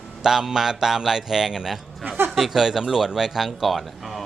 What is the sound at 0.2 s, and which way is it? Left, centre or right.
Speech, centre.